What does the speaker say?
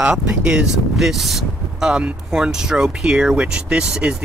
Up is this horn strobe here, which this is